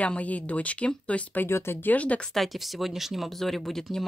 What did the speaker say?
Моей дочки, то есть пойдет одежда. Кстати, в сегодняшнем обзоре будет немало.